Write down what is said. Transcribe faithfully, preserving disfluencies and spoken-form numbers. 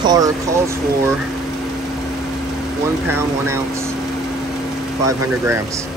Car calls for one pound, one ounce, five hundred grams.